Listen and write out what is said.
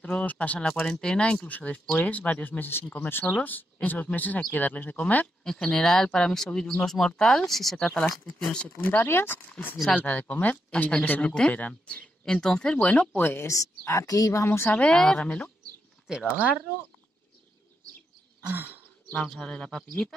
Otros pasan la cuarentena, incluso después, varios meses sin comer solos. Esos meses hay que darles de comer. En general, paramixovirus no es mortal si se trata las infecciones secundarias. Y si les da de comer hasta que se recuperan. Entonces, bueno, pues aquí vamos a ver. Agárramelo. Te lo agarro. Vamos a darle la papillita.